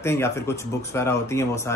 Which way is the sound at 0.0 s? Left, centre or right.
Centre.